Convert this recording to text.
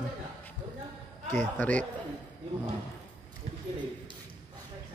Okey, tarik.